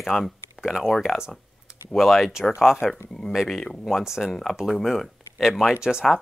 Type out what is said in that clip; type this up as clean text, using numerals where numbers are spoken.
I'm gonna orgasm. Will I jerk off maybe once in a blue moon? It might just happen.